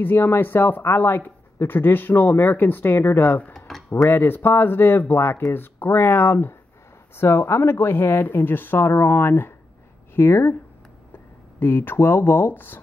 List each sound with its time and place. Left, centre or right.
0.0 s speech: left
3.5 s tick-tock: centre
3.9 s speech: left
7.9 s speech: left
11.6 s speech: left